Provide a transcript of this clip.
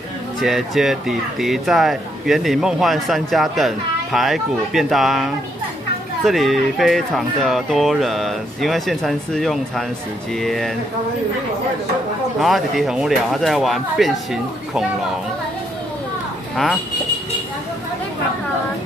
姐姐弟弟在员林梦幻三家等排骨便当，这里非常的多人，因为现餐是用餐时间。然后弟弟很无聊，他在玩变形恐龙。啊？